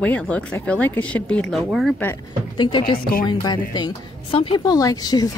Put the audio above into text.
Way it looks, I feel like it should be lower, but I think they're just going by the thing. Some people like shoes.